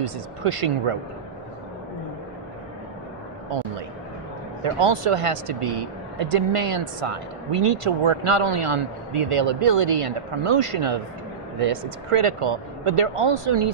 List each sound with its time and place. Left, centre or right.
0.0 s speech: right
4.6 s speech: right